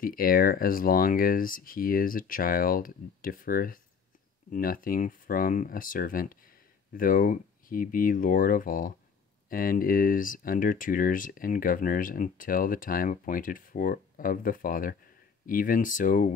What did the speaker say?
The heir, as long as he is a child, differeth nothing from a servant, though he be lord of all, and is under tutors and governors until the time appointed for of the father. Even so